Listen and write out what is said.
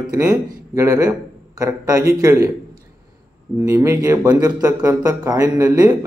ಹೇಳ್ತೀನಿ ಗೆಳೆಯರೆ, ಕರೆಕ್ಟಾಗಿ ಕೇಳಿ. ನಿಮಗೆ ಬಂದಿರತಕ್ಕಂಥ ಕಾಯಿನ್ನಲ್ಲಿ.